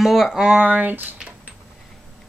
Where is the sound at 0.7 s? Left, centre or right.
Right.